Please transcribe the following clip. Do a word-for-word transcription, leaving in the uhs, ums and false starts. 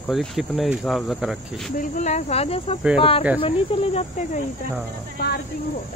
देखो जी कितने हिसाब से कर रखी है। बिल्कुल ऐसा जैसा पार्क में पेड़ कैसे? नहीं चले जाते कहीं पे। हाँ। पार्किंग हो।